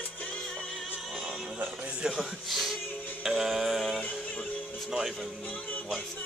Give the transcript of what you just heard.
What the fuck is going on with that radio? We've not even left.